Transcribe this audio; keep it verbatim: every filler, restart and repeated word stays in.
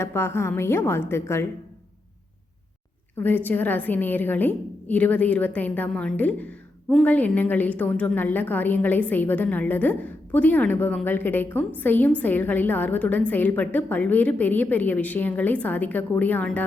சிறப்பாக அமைய வாழ்த்துக்கள். விருச்சிக ராசி நேயர்களே, இருபது இருபத்தைந்தாம் ஆண்டில் உங்கள் எண்ணங்களில் தோன்றும் நல்ல காரியங்களை செய்வது நல்லது. புதிய அனுபவங்கள் கிடைக்கும். செய்யும் செயல்களில் ஆர்வத்துடன் செயல்பட்டு பல்வேறு பெரிய பெரிய விஷயங்களை சாதிக்கக்கூடிய ஆண்டாக.